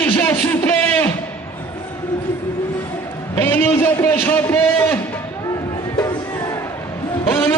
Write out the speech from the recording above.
Urgence ou pas, on nous empêchera pas. On